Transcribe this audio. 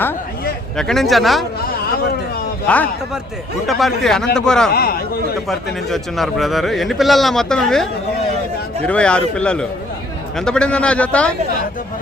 ఎక్కడి నుంచి అన్నా? పుట్టపర్తి, అనంతపురం పుట్టపర్తి నుంచి వచ్చున్నారు బ్రదర్. ఎన్ని పిల్లలు నా మొత్తం ఇవి? 26 పిల్లలు. ఎంత పడిందన్నా జత?